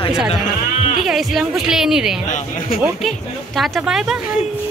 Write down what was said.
आ जाना, ठीक है, इसलिए हम कुछ ले नहीं रहे हैं। Okay, tata bye bye.